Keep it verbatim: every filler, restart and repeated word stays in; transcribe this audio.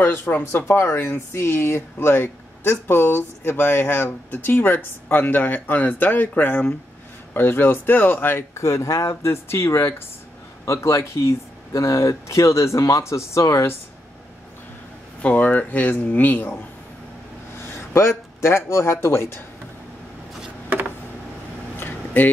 From Safari and see like this pose. If I have the T-Rex on di on his diagram or his real still, I could have this T-Rex look like he's gonna kill this Edmontosaurus for his meal. But that will have to wait. A